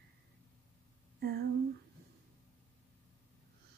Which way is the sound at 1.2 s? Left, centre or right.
Right.